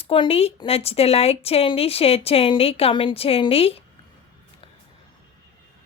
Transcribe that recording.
నచ్చితే లైక్ చేయండి, షేర్ చేయండి, కామెంట్ చేయండి.